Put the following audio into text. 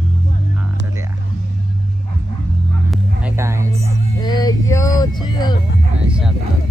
Ah, dali ah. Hi guys. Hey, yo, chill. Hi, shout out.